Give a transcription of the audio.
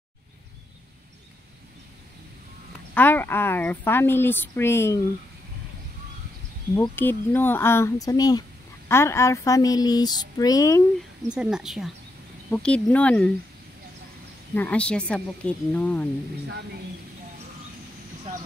RR Family Spring Bukidnon, unsa ni? RR Family Spring, unsa na siya? Bukidnon. Naa siya sa Bukidnon.